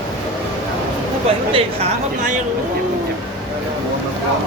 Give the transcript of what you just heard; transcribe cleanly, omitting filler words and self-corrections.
ถ้าปล่อยเขาเตะขาเข้าในรู้